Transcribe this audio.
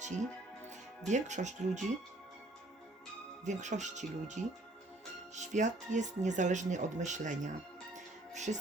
Większości ludzi świat jest niezależny od myślenia.